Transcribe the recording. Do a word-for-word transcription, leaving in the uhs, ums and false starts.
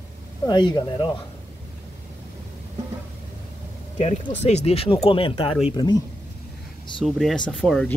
Aí, galera, ó. Quero que vocês deixem no comentário aí pra mim sobre essa Ford.